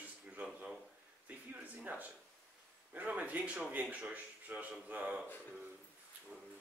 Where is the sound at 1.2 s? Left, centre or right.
Right.